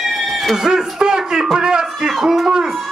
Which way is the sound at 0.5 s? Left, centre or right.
Centre.